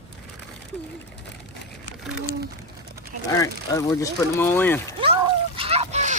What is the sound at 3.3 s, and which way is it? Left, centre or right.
Speech, centre.